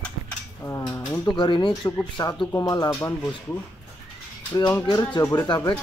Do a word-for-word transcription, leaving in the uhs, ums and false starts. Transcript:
Nah, untuk hari ini cukup satu koma delapan bosku. Free ongkir Jabodetabek.